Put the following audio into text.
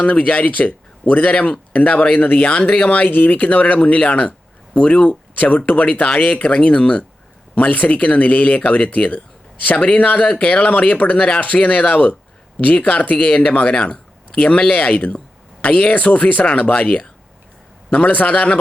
വിചാരിച്ച് ഒരുതരം എന്താ പറയുന്നത് യാന്ത്രികമായി ജീവിക്കുന്നവരുടെ മുന്നിലാണ് ഒരു ചവിട്ടുപടി താഴേക്കിറങ്ങി നിന്ന് മത്സരിക്കുന്ന നിലയിലേക്ക് അവരെത്തിയത്. ശബരിനാഥ് കേരളം അറിയപ്പെടുന്ന രാഷ്ട്രീയ നേതാവ് ജി കാർത്തികേയന്റെ മകനാണ്. MLA ആയിരുന്നു. IAS ഓഫീസറാണ് ഭാര്യ. നമ്മൾ സാധാരണ